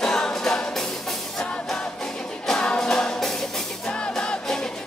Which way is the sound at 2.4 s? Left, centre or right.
Centre.